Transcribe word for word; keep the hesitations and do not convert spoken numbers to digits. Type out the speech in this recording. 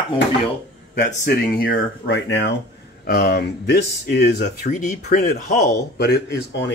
Batmobile that's sitting here right now. Um, this is a three D printed hull, but it is on a